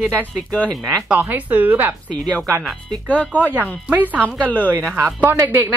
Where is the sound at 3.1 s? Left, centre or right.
Centre.